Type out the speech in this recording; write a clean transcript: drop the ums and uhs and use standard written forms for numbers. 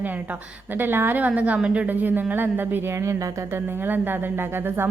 കേട്ടോ. എന്നിട്ട് എല്ലാവരും വന്ന് കമൻറ്റ് ഇടും ചെയ്യും, നിങ്ങളെന്താ ബിരിയാണി ഉണ്ടാക്കാത്തത്, നിങ്ങളെന്താ അത് ഉണ്ടാക്കാത്തത്.